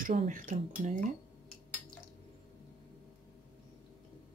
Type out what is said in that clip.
Омехта мекунем.